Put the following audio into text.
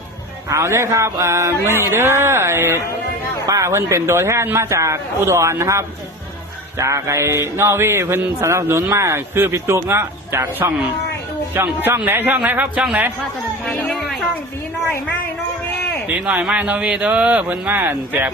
เอาเลยครับมื้อนี้เด้อไอ้ ป้าเพิ่นเป็นตัวแทนมาจากอุดรนะครับ จากไอ้นอร์เวย์เพิ่นสนับสนุนมาคือพี่ตุกเนาะจากช่องไหนช่องไหนครับ ช่องไหน ตีน้อยช่องตีน้อยไม่โนเว ตีหน่อยไม้นอร์เวย์เด้อเพิ่นมาแจก